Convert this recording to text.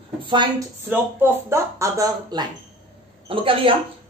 Find slope of the other line. നമുക്കറിയാം.